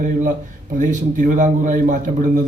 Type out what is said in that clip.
വരെയുള്ള പ്രദേശം തിരുവിതാംകൂറായി മാറ്റപ്പെടുന്നത്.